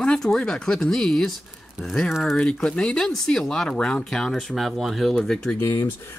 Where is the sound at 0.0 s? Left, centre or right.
Centre.